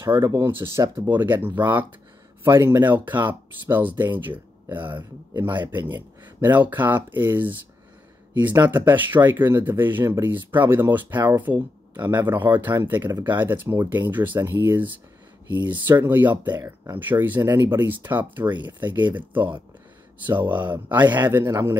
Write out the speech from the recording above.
Hurtable and susceptible to getting rocked. Fighting Manel Kape spells danger, in my opinion. Manel Kape is, he's not the best striker in the division, but he's probably the most powerful. I'm having a hard time thinking of a guy that's more dangerous than he is. He's certainly up there. I'm sure he's in anybody's top three if they gave it thought. So I haven't, and I'm going to